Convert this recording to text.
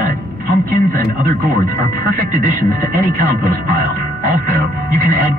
Pumpkins and other gourds are perfect additions to any compost pile. Also, you can add